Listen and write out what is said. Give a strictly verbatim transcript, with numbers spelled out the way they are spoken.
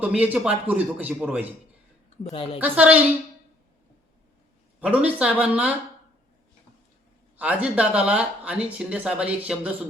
मी याचे पाठ पुरवितो कशी पुरवायची. राहिला. कसा राहील? फडणवीस साहेबांना, अजितदादाला आणि शिंदे साहेबाला एक शब्द सुद्धा.